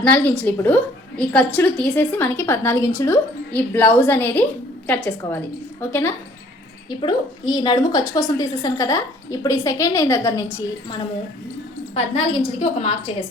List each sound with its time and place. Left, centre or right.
0.0 s a woman's voice: centre
12.1 s a woman's voice: left